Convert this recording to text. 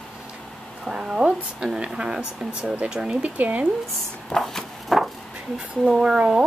Clouds, and then it has, and so the journey begins. Pretty floral.